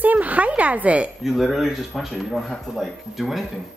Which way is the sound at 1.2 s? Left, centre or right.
Centre.